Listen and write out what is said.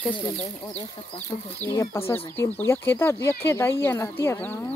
Que ya pasó su tiempo, ya queda ahí en la tierra.